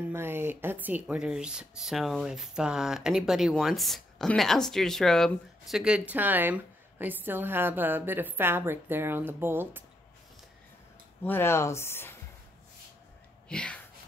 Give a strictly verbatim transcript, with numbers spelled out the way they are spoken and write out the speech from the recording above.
My Etsy orders, so if uh, anybody wants a master's robe, it's a good time. I still have a bit of fabric there on the bolt. What else? Yeah.